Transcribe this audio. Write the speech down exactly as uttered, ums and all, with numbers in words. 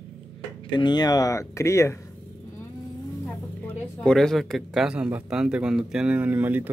Tenía crías. Mm, ah, pues por eso. Por eso es que cazan bastante cuando tienen animalitos.